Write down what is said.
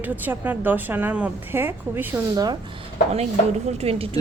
হচ্ছে আপনার 10 আনার মধ্যে, খুবই সুন্দর, অনেক বিউটিফুল, 22।